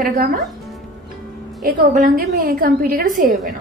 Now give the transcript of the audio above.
කරගම ඒක ඔයගොල්ලන්ගේ මේ කම්පියුටර් එකට සේව් වෙනවා.